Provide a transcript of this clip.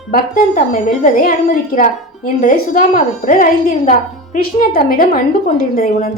பக்தன் தம்மை வெல்வதை அனுமதிக்கிறார் என்பதை சுதாமா விப்ரர் அறிந்திருந்தார். கிருஷ்ணர் தம்மிடம் அன்பு கொண்டிருந்ததை உணர்ந்த